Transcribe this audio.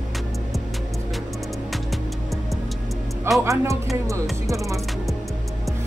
Oh, I know Kayla. She go to my school.